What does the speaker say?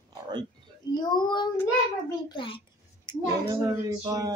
All right. You will never be black. You'll never be black.